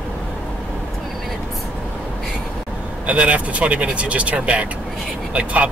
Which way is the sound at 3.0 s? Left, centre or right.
Right.